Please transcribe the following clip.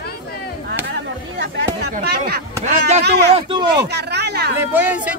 Agarra la mordida, pégale la pata. Ya estuvo, ya estuvo. Les voy a enseñar.